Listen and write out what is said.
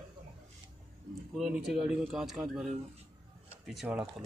पूरा नीचे गाड़ी में कांच कांच भरे हुए। पीछे वाला खोलो।